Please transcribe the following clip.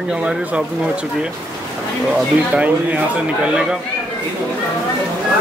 हमारी शॉपिंग हो चुकी है, तो अभी टाइम है यहाँ से निकलने का।